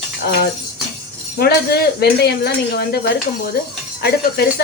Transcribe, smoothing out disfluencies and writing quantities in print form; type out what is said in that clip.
மிளகு வெந்தயம்லாம் நீங்கள் வந்து வறுக்கும் போது அடுப்பை பெருசாக.